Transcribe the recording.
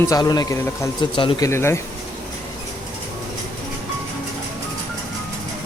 चालू नाही केलेलं, खालचं चालू केलेलं आहे.